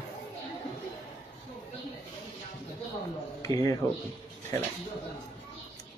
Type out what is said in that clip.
ကဲဟုတ်ပြီထည့်လိုက်။